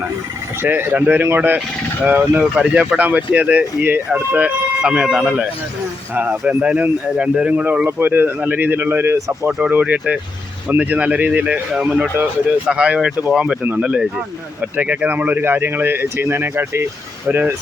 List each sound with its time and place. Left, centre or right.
0.6 s speech: right; by 5.3 s centre
6.5 s speech: centre
9.1 s speech: right
9.6 s speech: right
14.8 s speech: right